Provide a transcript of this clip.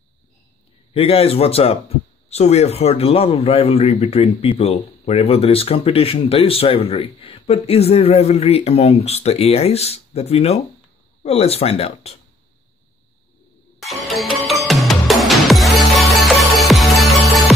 Hey guys, what's up? So we have heard a lot of rivalry between people. Wherever there is competition, there is rivalry. But is there rivalry amongst the AIs that we know? Well, let's find out.